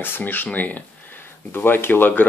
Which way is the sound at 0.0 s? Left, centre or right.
Left.